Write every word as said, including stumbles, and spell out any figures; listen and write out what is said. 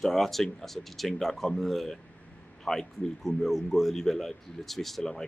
Større ting. Altså de ting, der er kommet, øh, har ikke ville kunne være undgået alligevel, et lille twist eller.